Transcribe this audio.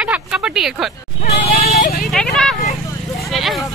ढक्का पट्टी एखन।